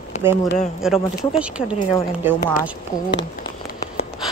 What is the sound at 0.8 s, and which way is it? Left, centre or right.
Speech, centre.